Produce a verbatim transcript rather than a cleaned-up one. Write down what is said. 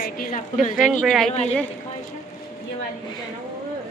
Different varieties है। ये वाली जो है ना वो।